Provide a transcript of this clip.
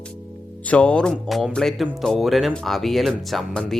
ചോറും ഓംപ്ലേറ്റും തോരനും അവിയലും ചമ്മന്തിയും.